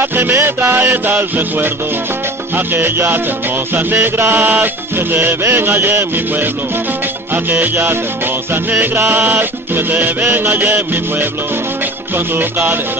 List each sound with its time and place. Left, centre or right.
0.0 s music: right
7.6 s music: right
12.4 s music: right